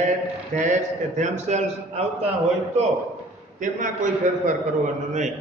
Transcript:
That's કે themselves આવતા હોય તો તેમાં કોઈ ફેરફાર કરવાનો નહીં.